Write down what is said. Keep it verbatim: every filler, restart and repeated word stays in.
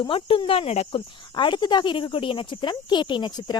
மட்டும்தான் நடக்கும். அடுத்ததாக இருக்கக்கூடிய நட்சத்திரம் கேட்டை நட்சத்திரம்.